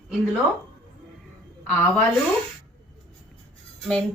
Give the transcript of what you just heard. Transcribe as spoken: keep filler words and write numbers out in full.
ఇందులో ఆవాలు, మెంతి.